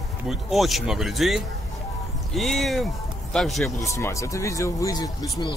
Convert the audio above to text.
Будет очень много людей. И также я буду снимать. Это видео выйдет плюс-минус.